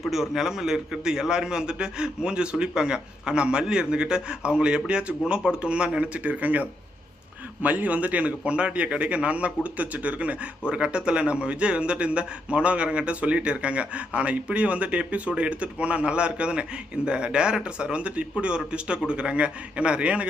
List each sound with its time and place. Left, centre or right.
0.0 s a man's voice: centre